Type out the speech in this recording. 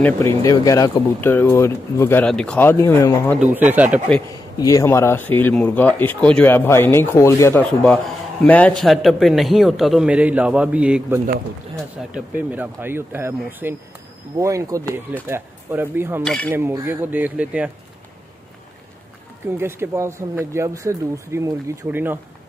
ने परिंदे वगैरह कबूतर और वगैरह दिखा दिए हुए हैं वहाँ दूसरे सेटअप पे। ये हमारा असील मुर्गा, इसको जो है भाई ने खोल दिया था सुबह। मैं सेटअप पे नहीं होता तो मेरे अलावा भी एक बंदा होता है सेटअप पे, मेरा भाई होता है मोहसिन, वो इनको देख लेता है। और अभी हम अपने मुर्गे को देख लेते हैं, क्योंकि इसके पास हमने जब से दूसरी मुर्गी छोड़ी ना।